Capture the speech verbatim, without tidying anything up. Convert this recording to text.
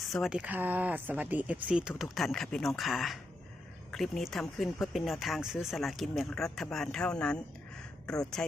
สวัสดีค่ะ สวัสดี FC ทุกๆท่านค่ะพี่น้องค่ะ คลิปนี้ทำขึ้นเพื่อเป็นแนวทางซื้อสลากกินแบ่งรัฐบาลเท่านั้น โปรดใช้